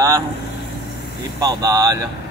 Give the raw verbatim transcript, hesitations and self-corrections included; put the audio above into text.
E pau d'alha.